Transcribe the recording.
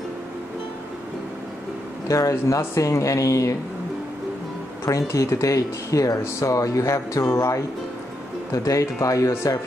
There is nothing, any printed date here, so you have to write the date by yourself.